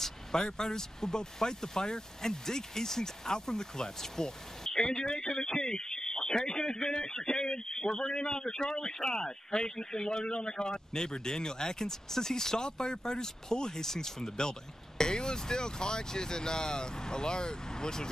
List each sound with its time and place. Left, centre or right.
0.0 s vehicle: centre
0.5 s speech: centre